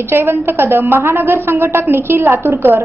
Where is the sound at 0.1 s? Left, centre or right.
Right.